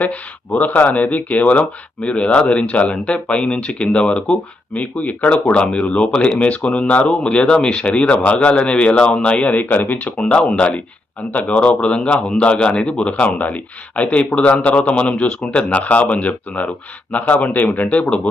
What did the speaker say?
బురఖా అనేది కేవలం మీరు ఎలా ధరించాలంటే పైనుంచి కింద వరకు మీకు ఎక్కడ కూడా మీరు లోపల ఏం వేసుకొని ఉన్నారు లేదా మీ శరీర భాగాలు అనేవి ఎలా ఉన్నాయి అనేవి కనిపించకుండా ఉండాలి. అంత గౌరవప్రదంగా హుందాగా అనేది బురఖా ఉండాలి. అయితే ఇప్పుడు దాని తర్వాత మనం చూసుకుంటే నఖాబ్ అని చెప్తున్నారు. నఖాబ్ అంటే ఏమిటంటే ఇప్పుడు